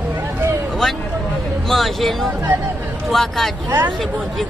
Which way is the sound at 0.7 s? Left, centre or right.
Centre.